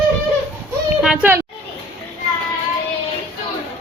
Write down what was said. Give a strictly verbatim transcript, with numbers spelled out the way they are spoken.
हा, चल.